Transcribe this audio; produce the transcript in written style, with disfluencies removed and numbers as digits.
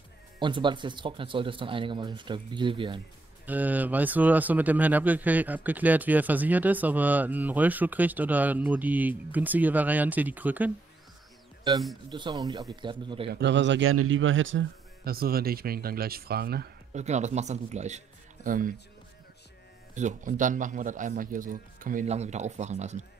Und sobald es jetzt trocknet, sollte es dann einigermaßen stabil werden. Weißt du, hast du mit dem Herrn abgeklärt, wie er versichert ist, ob er einen Rollstuhl kriegt oder nur die günstige Variante, die Krücken? Das haben wir noch nicht abgeklärt, müssen wir gleich Oder was er gerne lieber hätte? Das so werde ich mir ihn dann gleich fragen, ne? Genau, das machst dann du gleich. So, und dann machen wir das einmal hier so, können wir ihn langsam wieder aufwachen lassen.